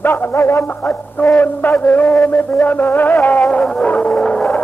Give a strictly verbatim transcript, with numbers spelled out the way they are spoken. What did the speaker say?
بغلى يا محسون مغروم بيماني.